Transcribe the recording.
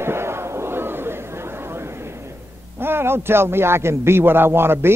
Well, don't tell me I can be what I want to be.